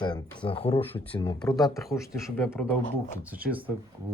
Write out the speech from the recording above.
За хорошу ціну. Продати хочете, щоб я продав бухту. Це чиста.